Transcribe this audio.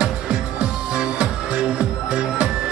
(no speech)